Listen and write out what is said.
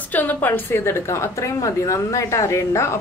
Just ഒന്ന് pulse ചെയ്തെടുക്കാം, അത്രയും മതി, നന്നായിട്ട് അരയണ്ട.